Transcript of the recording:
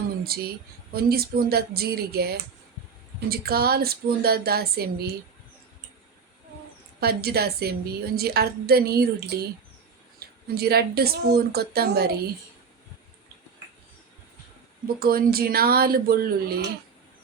ಮುಂಚಿ, ಒಂಜಿ ಸ್ಪೂನ್ ದಾತ್ ಜೀರಿಗೆ, ಒಂಜಿ ಕಾಲು ಸ್ಪೂನ್ ದಾತ್ ದಾಸೆಂಬಿ, ಪಜ್ಜಿ ದಾಸೆಂಬಿ, ಒಂಜಿ ಅರ್ಧ ನೀರುಳ್ಳಿ, ಒಂಜಿ 2 ಸ್ಪೂನ್ ಕೊತ್ತಂಬರಿ, ಬೊಕ ಒಂಜಿ 4 ಬೊಳ್ಳುಳ್ಳಿ.